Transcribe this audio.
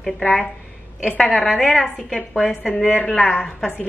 Que trae esta agarradera, así que puedes tener la facilidad.